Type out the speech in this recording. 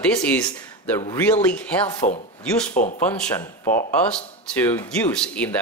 This is the really helpful, useful function for us to use in the